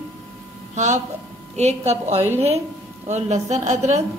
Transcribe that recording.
Half 1 cup oil है और लहसुन अदरक।